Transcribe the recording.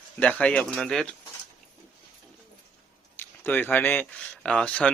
দেখাই আপনাদের। তো এখানে।